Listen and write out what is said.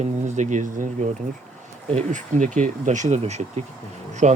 Kendiniz de gezdiniz, gördünüz. Üstündeki daşı da döşettik. Şu an.